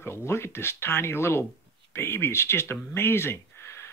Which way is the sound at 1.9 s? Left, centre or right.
Left.